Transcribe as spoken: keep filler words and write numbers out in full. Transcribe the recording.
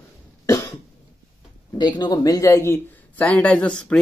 देखने को मिल जाएगी। Sanitiser spray.